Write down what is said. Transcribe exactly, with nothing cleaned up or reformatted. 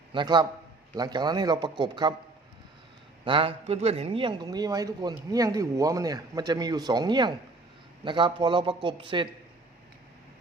นะครับ หลังจากนั้นให้เราประกบครับ นะเพื่อนๆเห็นเงี้ยงตรงนี้ไหมทุกคนเงี้ยงที่หัวมันเนี่ยมันจะมีอยู่สองเงี้ยง นะครับ พอเราประกบเสร็จ